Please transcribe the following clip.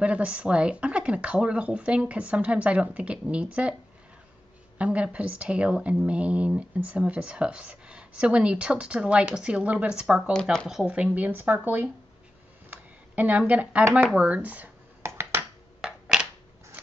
Bit of the sleigh. I'm not going to color the whole thing because sometimes I don't think it needs it. I'm going to put his tail and mane and some of his hoofs. So when you tilt it to the light, you'll see a little bit of sparkle without the whole thing being sparkly. And now I'm going to add my words.